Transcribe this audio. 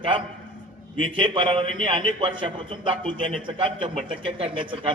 काम विखे परिवारांनी अनेक वर्षापासून दाखवून देण्याचं काम, 100% करण्याचं काम.